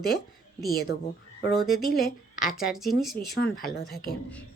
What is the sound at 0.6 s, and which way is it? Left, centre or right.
Speech, left.